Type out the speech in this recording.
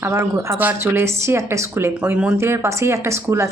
আবার চলে এসেছি একটা স্কুলে, ওই মন্দিরের পাশেই একটা স্কুল আছে।